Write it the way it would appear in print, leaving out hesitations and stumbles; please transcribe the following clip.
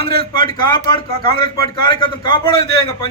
Congress party కార్యకర్తలు కాపాడే ధ్యేయంగా.